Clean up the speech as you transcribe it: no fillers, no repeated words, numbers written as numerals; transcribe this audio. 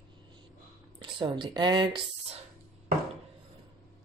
So the eggs.